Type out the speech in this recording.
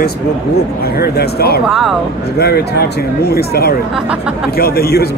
Facebook group. I heard that story. Oh, wow. It's a very touching and moving story because they use.